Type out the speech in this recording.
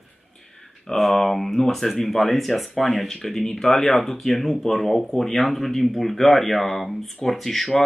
Nu, astea sunt din Valencia, Spania, ci că din Italia aduc ienupărul, au coriandru din Bulgaria, scorțișoară.